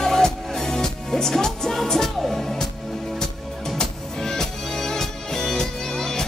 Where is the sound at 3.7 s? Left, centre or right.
Centre.